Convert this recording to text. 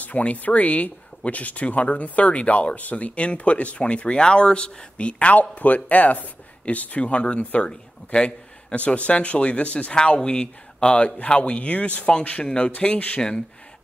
23, which is $230. So the input is 23 hours. The output, F, is 230, okay? And so essentially this is how we use function notation.